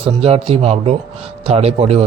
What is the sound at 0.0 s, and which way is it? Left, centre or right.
A man's voice, right.